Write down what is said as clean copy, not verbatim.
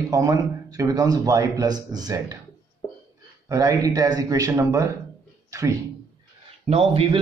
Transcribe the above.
Common, so it becomes y plus z. Write it as equation number 3. Now we will